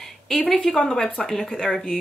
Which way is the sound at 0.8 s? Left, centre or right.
Centre.